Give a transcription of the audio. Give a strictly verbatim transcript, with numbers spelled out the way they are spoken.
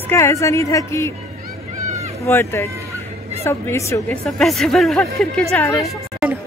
इसका ऐसा नहीं था कि वर्थ it, सब वेस्ट हो गए, सब पैसे बर्बाद करके जा रहे हैं। चलो।